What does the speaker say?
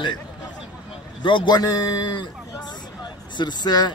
Dɔ gɔni sir sɛ.